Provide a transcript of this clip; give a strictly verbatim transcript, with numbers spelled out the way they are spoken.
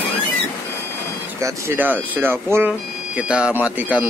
Jika sudah sudah full, kita matikan.